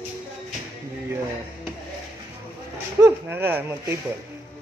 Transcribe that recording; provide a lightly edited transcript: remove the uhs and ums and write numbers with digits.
Yeah. Whew, nara, among table.